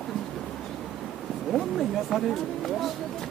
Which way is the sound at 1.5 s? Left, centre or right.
Centre.